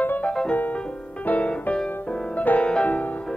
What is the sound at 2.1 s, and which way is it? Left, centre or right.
Music, left.